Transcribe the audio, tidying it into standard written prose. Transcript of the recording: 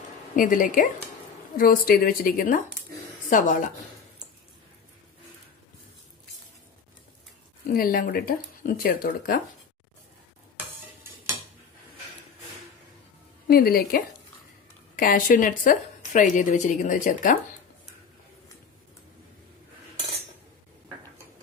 ഇതിലേക്ക് റോസ്റ്റ് ചെയ്ത് വെച്ചിരിക്കുന്ന സവാള ഇതെല്ലാം കൂടിയിട്ട് ചേർത്ത് കൊടുക്കുക. ഇനി ഇതിലേക്ക് cashew nuts fry ചെയ്ത് വെച്ചിരിക്കുന്നത് ചേർക്കാം.